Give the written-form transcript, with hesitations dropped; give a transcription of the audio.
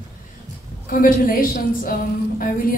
Congratulations. I really